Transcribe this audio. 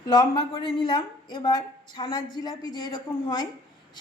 লম্বা করে নিলাম। এবার ছানার জিলাপি যেরকম হয়।